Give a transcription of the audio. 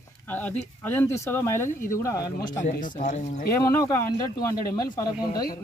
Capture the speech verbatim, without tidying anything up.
అది అది ఎంత ఇస్తుందో మైలేజ్ ఇది కూడా ఆల్మోస్ట్ అంత ఇస్తుంది. ఏమన్నా ఒక hundred two hundred ML ఫరక్ ఉంటుంది.